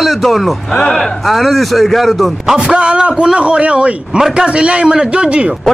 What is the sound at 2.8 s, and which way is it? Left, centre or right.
Speech, right.